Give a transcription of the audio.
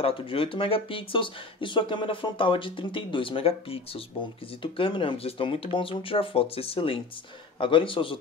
De 8 megapixels e sua câmera frontal é de 32 megapixels. Bom, no quesito câmera, ambos estão muito bons e vão tirar fotos excelentes. Agora em suas